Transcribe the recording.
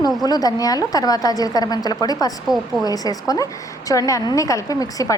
నువ్వులు, ధనియాలు, తర్వాత జీలకర్ర మెంతుల పొడి, పసుపు, ఉప్పు వేసేసుకొని చూడండి అన్నీ కలిపి మిక్సీ.